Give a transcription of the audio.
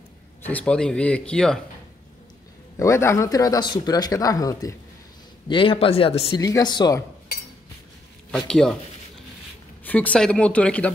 Vocês podem ver aqui, ó. Ou é da Hunter ou é da Super, acho que é da Hunter. E aí, rapaziada, se liga só. Aqui, ó. Fio que sai do motor aqui da